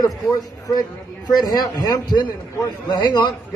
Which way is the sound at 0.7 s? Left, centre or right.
Left.